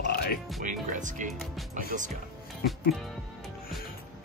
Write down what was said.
Wayne Gretzky, Michael Scott.